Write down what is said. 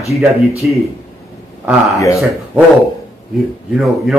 GWT said, "Oh, you know.